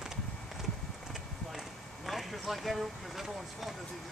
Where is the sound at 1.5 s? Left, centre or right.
Centre.